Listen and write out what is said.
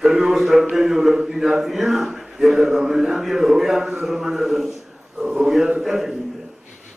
फिर भी वो शर्तें जो लगती जाती हैं ना, ये कर हमने जान दिया तो हो गया, हमने तो सम्मान हो गया तो क्या तकलीफ है।